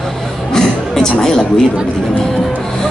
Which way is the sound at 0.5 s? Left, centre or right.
Centre.